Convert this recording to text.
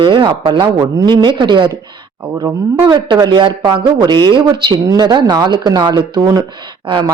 அப்பெல்லாம் ஒன்றுமே கிடையாது. அவர் ரொம்ப வெட்ட வழியாக இருப்பாங்க. ஒரே ஒரு சின்னதாக 4க்கு 4 தூணு.